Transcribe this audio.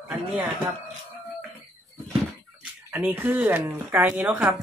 อันเนี้ยครับ อันนี้คืออันไก่เนาะครับ